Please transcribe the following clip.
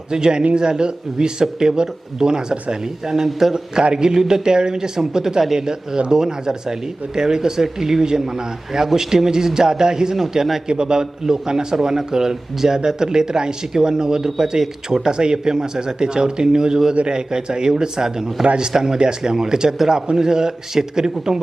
जे जॉईनिंग झालं 20 सप्टेंबर 2000 साली. त्यानंतर कारगिल युद्ध त्यावेळी म्हणजे संपतच आलेलं 2000 साली. तर त्यावेळी कसं टेलिव्हिजन म्हणा या गोष्टी म्हणजे जादा हीच नव्हत्या ना की बाबा लोकांना सर्वांना कळल. जादा तर लय तर 80 किंवा 90 रुपयाचा एक छोटासा FM असायचा, त्याच्यावरती न्यूज वगैरे ऐकायचा, एवढंच साधन होतं राजस्थानमध्ये असल्यामुळे. त्याच्यात तर आपण शेतकरी कुटुंब.